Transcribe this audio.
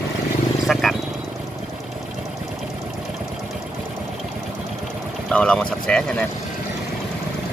Sát cạnh. Đầu lòng sạch sẽ nha anh em.